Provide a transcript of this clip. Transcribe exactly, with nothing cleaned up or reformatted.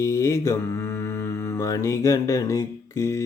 ஏகம் மணிகண்டனுக்கு.